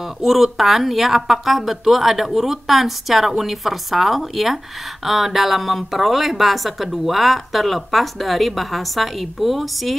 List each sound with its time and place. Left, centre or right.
0.0 s a woman's voice: centre